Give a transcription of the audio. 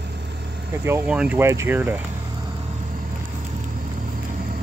Got the old orange wedge here to